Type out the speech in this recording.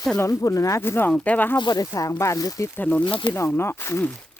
ถนนพุ่นนะพี่น้อง แต่ว่าเฮาบ่ได้สร้างบ้านอยู่ติดถนนเนาะพี่น้องเนาะ